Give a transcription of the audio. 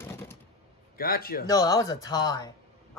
Gotcha. No, that was a tie.